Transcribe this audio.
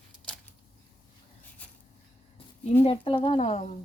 இந்த இடத்துல தான் நான்.